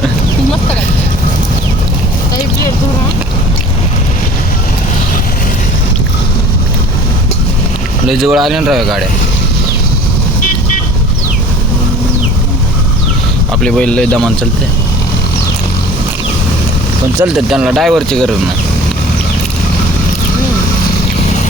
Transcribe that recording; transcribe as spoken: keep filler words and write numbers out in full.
मस्त काय काही प्लेट धरून. लय जवळ आले ना राव गाड्या. आपले बैल लय दमान चालते, पण चालते, त्यांना ड्रायव्हरची गरज नाही.